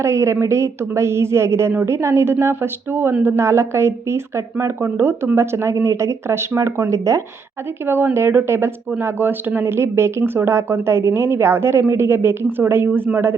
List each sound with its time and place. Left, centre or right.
0.0 s speech: right
7.9 s speech: right